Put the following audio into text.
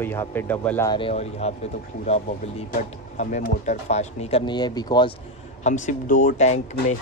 यहाँ पे डबल आ रहे हैं और यहाँ पे तो पूरा बबली, बट हमें मोटर फास्ट नहीं करनी है because हम सिर्फ 2 टैंक में।